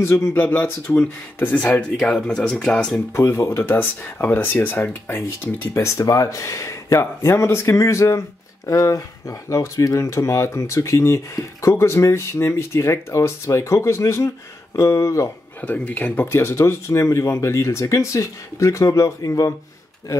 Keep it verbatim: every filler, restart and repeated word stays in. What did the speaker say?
Suppen, bla bla zu tun. Das ist halt egal, ob man es aus dem Glas nimmt, Pulver oder das, aber das hier ist halt eigentlich mit die beste Wahl. Ja, hier haben wir das Gemüse, äh, ja, Lauchzwiebeln, Tomaten, Zucchini, Kokosmilch nehme ich direkt aus zwei Kokosnüssen. Äh, ja, ich hatte irgendwie keinen Bock, die aus der Dose zu nehmen, die waren bei Lidl sehr günstig. Ein bisschen Knoblauch, Ingwer.